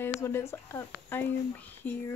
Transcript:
Guys, what is up? I am here.